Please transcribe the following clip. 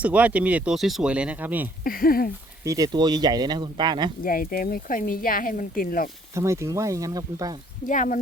สึกว่าจะมีแต่ตัวสวยๆเลยนะครับนี่ มีแต่ตัวใหญ่ๆเลยนะคุณป้านะ ใหญ่แต่ไม่ค่อยมีหญ้าให้มันกินหรอก ทำไมถึงว่าอย่างนั้นครับคุณป้า หญ้ามัน